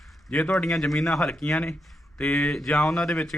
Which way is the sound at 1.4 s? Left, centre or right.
Centre.